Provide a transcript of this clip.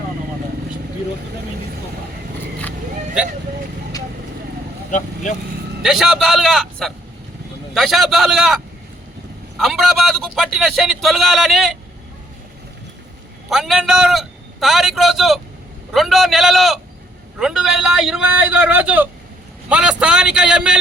దశాబ్దాలుగా సార్, దశాబ్దాలుగా అమ్రాబాద్కు పట్టిన శని తొలగాలని 12వ తారీఖు రోజు 2వ నెలలో 2025 రోజు మన స్థానిక ఎమ్మెల్యే.